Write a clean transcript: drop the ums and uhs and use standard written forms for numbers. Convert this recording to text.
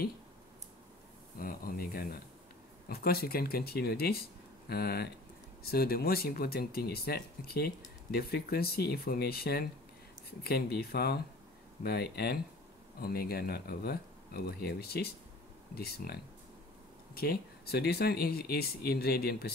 Omega naught. Of course, you can continue this. So the most important thing is that, okay, the frequency information can be found by n omega naught over here, which is this one. Okay, so this one is in radian per